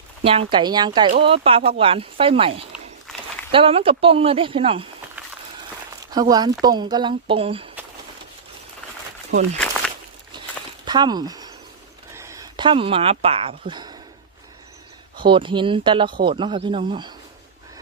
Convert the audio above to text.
ย่างไก่ย่างไก่โอ้ปลาผักหวานไฟใหม่ แต่ว่ามันกระปงเลยเด้พี่น้อง ผักหวานปงกำลังปง หุ่น ถ้ำหมาป่า โขดหินแต่ละโขดเนาะค่ะพี่น้องเนาะ